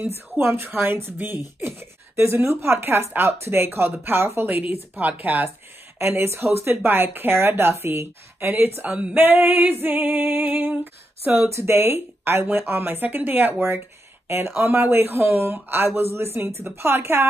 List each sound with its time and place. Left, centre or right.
0.0 s speech: right
5.9 s speech: right
11.5 s speech: right